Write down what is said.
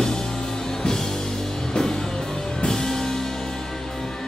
(no speech)